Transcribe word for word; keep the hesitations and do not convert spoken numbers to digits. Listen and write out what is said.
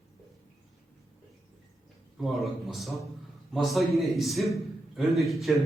Yuvarlak masa. Masa yine isim. Önündeki kelime.